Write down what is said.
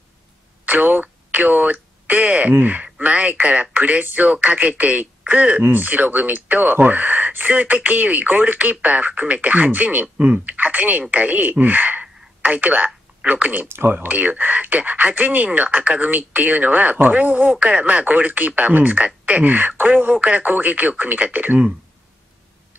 状況で、前からプレスをかけていく白組と、数的優位、ゴールキーパー含めて8人、8人対、相手は6人っていう。で、8人の赤組っていうのは、後方から、まあゴールキーパーも使って、後方から攻撃を組み立てる。